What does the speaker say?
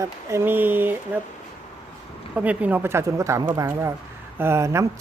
มีนะ พ่อแม่พี่น้องประชาชนก็ถามเข้ามาว่า น้ำ